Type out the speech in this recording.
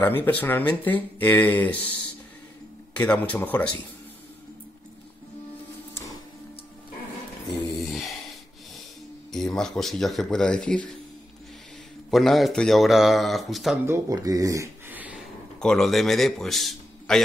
Para mí personalmente queda mucho mejor así. Y más cosillas que pueda decir. Pues nada, estoy ahora ajustando porque con los DMD pues hay